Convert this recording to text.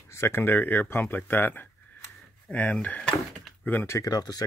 Secondary air pump like that. And we're going to take it off the